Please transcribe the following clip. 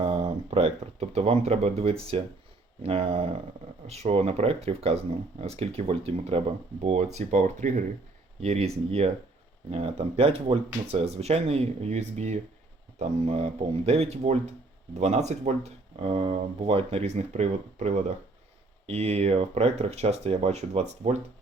Проектор. Тобто вам треба дивитися, що на проекторі вказано, скільки вольт йому треба, бо ці power тригери є різні. Є там 5 вольт, ну, це звичайний USB, там, по-моєму, 9 вольт, 12 вольт бувають на різних приладах. І в проекторах часто я бачу 20 вольт.